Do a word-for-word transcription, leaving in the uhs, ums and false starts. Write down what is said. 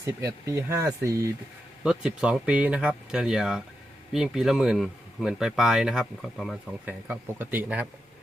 สิบเอ็ด ปี ห้าสิบสี่ รถ สิบสอง ปีนะครับ เฉลี่ยวิ่งปีละหมื่นหมื่นปลายๆนะครับก็ประมาณ สองแสนก็ปกตินะครับ